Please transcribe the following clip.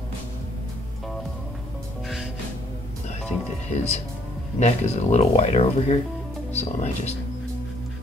I think that his neck is a little wider over here, so I might just